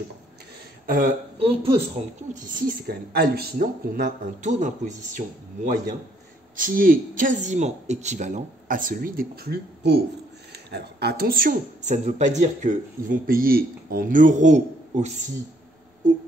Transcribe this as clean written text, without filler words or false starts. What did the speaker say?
On peut se rendre compte ici, c'est quand même hallucinant qu'on a un taux d'imposition moyen qui est quasiment équivalent à celui des plus pauvres. Alors attention, ça ne veut pas dire qu'ils vont payer en euros aussi.